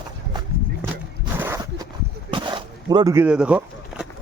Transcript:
পুরো ঢুকে যায় দেখো।